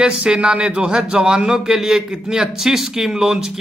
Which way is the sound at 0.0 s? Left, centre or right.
Right.